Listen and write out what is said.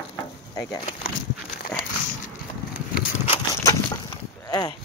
Again.